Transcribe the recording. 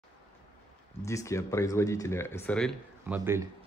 Диски от производителя SRL, модель.